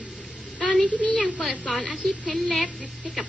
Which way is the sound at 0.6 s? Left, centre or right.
Centre.